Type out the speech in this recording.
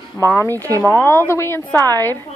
Mommy came all the way inside.